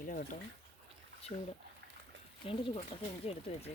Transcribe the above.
കേട്ടോ, ചൂട്. വേണ്ടൊരു കൊട്ടത്ത് എനിക്ക് എടുത്ത് വെച്ച്.